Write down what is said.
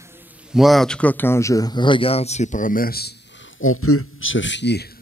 Moi, en tout cas, quand je regarde ces promesses, on peut se fier.